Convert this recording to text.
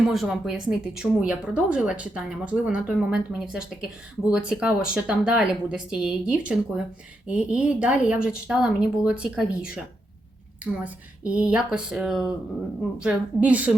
Можу вам пояснити, чому я продовжила читання. Можливо, на той момент мені все ж таки було цікаво, що там далі буде з тією дівчинкою. І далі я вже читала, мені було цікавіше. Ось. І якось вже більше.